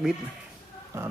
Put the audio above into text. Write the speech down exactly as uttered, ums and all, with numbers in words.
Bit này.